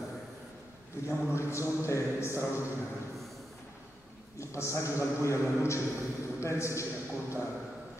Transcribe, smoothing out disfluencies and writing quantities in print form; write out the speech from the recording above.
Vediamo un orizzonte straordinario. Il passaggio dal buio alla luce dei primi due pezzi ci racconta.